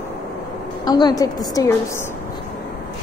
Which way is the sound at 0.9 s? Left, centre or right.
Centre.